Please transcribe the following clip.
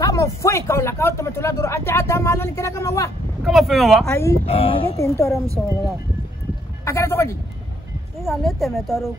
K'a ma foyi k'aw la, k'aw tɛmɛtɔla dɔrɔn a tɛ a d'a ma Ala ni kira kama wa? Kama fɛn wa? Ayi, a ma kɛ ten tɔ dɛ musokɔrɔba. A kɛra cogo di? Sisan ne tɛmɛtɔ de.